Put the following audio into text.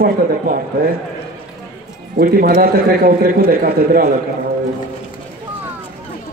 Foarte departe. Ultima dată cred că au trecut de catedrală când au.